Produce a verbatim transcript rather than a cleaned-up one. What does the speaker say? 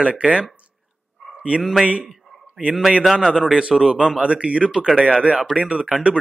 இன்மை இன்மைதான் அதனுடைய சொரூபம், அதுக்கு இருப்பு கிடையாது அப்படின்றது கண்டுபிடி.